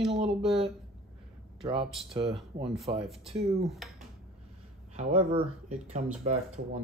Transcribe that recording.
A little bit, drops to 152. However, it comes back to